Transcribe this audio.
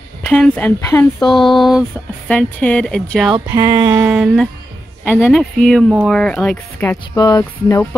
Pens and pencils, scented gel pen, and then a few more like sketchbooks, notebooks.